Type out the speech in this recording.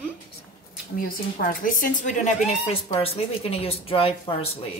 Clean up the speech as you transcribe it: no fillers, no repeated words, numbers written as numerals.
I'm using parsley. Since we don't have any fresh parsley, we're gonna use dry parsley.